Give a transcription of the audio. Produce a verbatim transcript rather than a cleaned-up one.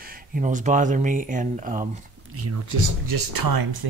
you know, is bothering me, and, um, you know, just, just time.